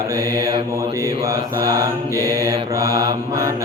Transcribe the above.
Viharemu divasaṃ. Ye brāhmaṇā